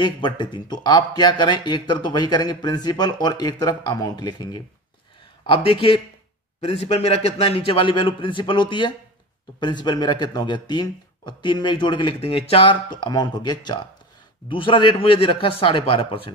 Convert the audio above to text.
1/3। तो आप क्या करें, एक तरफ तो वही करेंगे प्रिंसिपल और एक तरफ अमाउंट लिखेंगे। अब देखिए प्रिंसिपल मेरा कितना है, नीचे वाली वैल्यू प्रिंसिपल होती है, तो प्रिंसिपल मेरा कितना हो गया 3, और 3 में एक जोड़ के लिख देंगे 4, तो अमाउंट हो गया 4। दूसरा रेट मुझे दे रखा है 12.5%।